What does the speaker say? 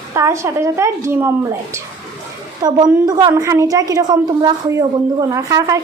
তার সাথে সাথে ডিম অমলেট। তো বন্ধুগণ, খানিটা কীরকম তোমরা কইও বন্ধুগণ, আর কার কার।